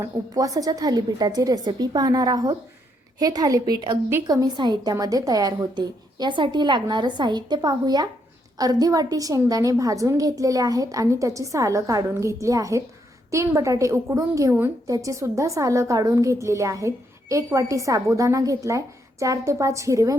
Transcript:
उपवासाच्या थालीपीठाची रेसिपी पाहणार आहोत. हे थालीपीठ अगदी कमी साहित्यामध्ये तयार होते. यासाठी लागणारं साहित्य पाहूया. अर्धी वाटी शेंगदाणे भाजून घेतलेले आहेत आणि त्याची सालं काढून घेतली आहेत. 3 बटाटे उकडून घेऊन त्याची सुद्धा सालं काढून घेतलेले आहेत. 1 वाटी साबुदाणा घेतलाय. 4 ते 5 हिरवे.